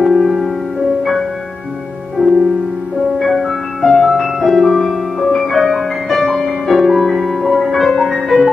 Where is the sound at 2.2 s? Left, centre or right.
Right.